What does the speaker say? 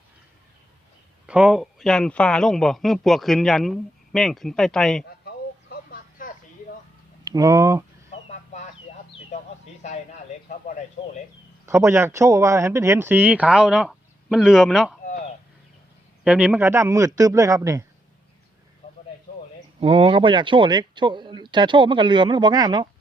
เขาย่านฟ้าลงบ่ฮื้อปวกขึ้นย่านแม่งขึ้นไปไต เขามักทาสีเนาะ อ๋อ เขามักว่าสิต้องเอาสีใส่หน้าเหล็ก เขาบ่ได้โชว์เหล็ก เขาบ่อยากโชว์ว่าเห็นเป็นเห็นสีขาวเนาะ มันเหลื่อมเนาะ เออ แบบนี้มันก็ดำมืดตึ๊บเลยครับนี่ เขาบ่ได้โชว์เหล็ก อ๋อ เขาบ่อยากโชว์เหล็ก โชว์ จะโชว์มันก็เหลื่อม มันก็บ่งามเนาะ